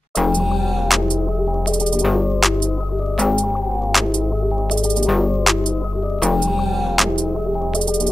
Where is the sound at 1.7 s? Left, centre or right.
Centre.